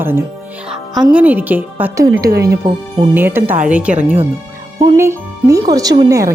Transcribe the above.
പറഞ്ഞു. അങ്ങനെ ഇരിക്കെ 10 മിനിറ്റ് കഴിഞ്ഞപ്പോൾ ഉണ്ണിയേട്ടൻ താഴേക്ക് ഇറങ്ങി വന്നു. ഉണ്ണി, നീ കുറച്ചു മുന്നേ.